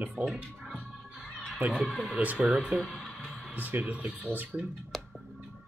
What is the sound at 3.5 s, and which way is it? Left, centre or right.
Speech, right.